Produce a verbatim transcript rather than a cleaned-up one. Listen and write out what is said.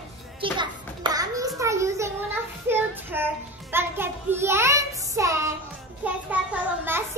Chicas, mami está using una filter para que piense que está todo messy.